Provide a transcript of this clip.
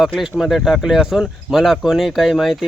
ब्लॉकलिस्टमध्ये टाकले असून मला कोणी काही माहिती.